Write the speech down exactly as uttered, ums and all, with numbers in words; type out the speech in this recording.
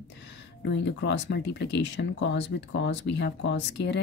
Doing a cross multiplication, cos with cos, we have cos square.